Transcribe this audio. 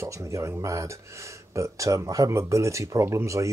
Stops me going mad. But I have mobility problems. I